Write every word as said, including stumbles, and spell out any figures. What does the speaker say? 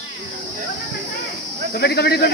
Kabaddi kabaddi.